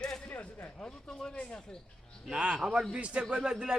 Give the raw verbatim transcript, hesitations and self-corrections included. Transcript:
না। আমার বিশটা কই মাছ দিলে।